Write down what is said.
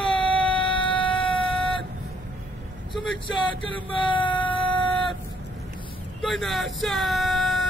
समीक्षा क्रम।